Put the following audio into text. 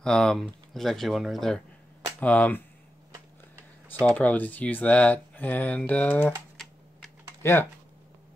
There's actually one right there. So I'll probably just use that, and yeah.